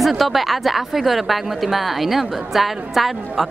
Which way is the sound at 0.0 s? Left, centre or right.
Centre.